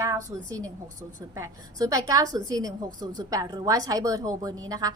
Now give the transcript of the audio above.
0416008 0890416008 หรือว่าใช้เบอร์โทรเบอร์นี้นะคะ